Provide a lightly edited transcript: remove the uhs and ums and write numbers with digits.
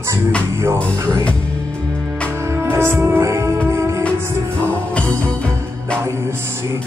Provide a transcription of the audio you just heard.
To your grave as the rain begins to fall. Now you see.